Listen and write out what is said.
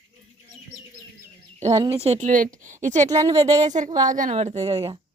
ఇవన్నీ చెట్లు పెట్టి, ఈ చెట్లన్నీ పెద్దగా అయ్యేసరికి బాగా కనబడుతుంది కదా ఇక.